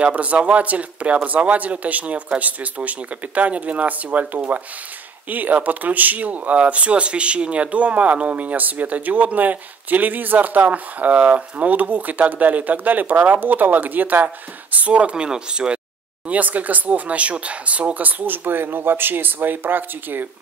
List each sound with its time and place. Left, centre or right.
0.0 s speech: right
16.3 s speech: right